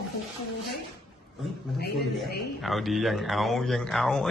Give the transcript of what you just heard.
ฟูๆเฮ้ย เฮ้ยมันต้องฟูอยู่แล้ว เอาดียังเอายังเอา